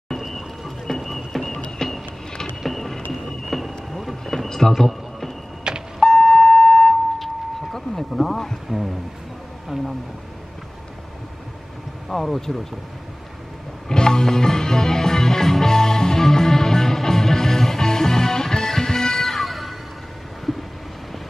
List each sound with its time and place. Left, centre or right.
0.2 s a sound: centre
2.6 s a sound: centre
3.1 s thunder: centre
4.5 s a sound: centre
5.7 s beep: right
6.0 s beep: centre
8.1 s speech: centre
8.6 s speech: centre
12.1 s speech: centre
13.8 s music: left; by 19.7 s centre